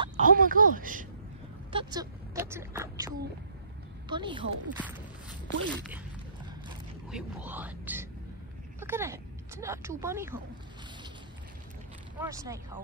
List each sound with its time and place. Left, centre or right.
0.0 s speech: centre
6.4 s a sound: centre
8.7 s speech: centre
12.2 s speech: centre